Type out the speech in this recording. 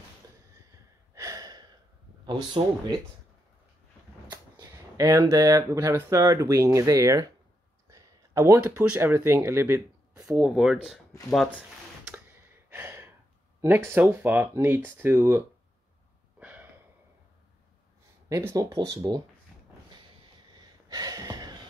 I will solve it. And we will have a third wing there. I want to push everything a little bit forward, but next sofa needs to... Maybe it's not possible.